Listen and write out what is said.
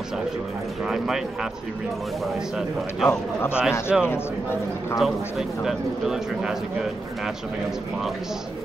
Actually. I might have to reword what I said, but I don't. Oh, up But I smash still canceled, and then the combos don't think that Villager has a good matchup against Fox.